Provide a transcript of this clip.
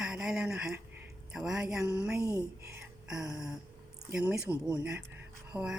ได้แล้วนะคะ แต่ว่ายังไม่สมบูรณ์นะ เพราะว่า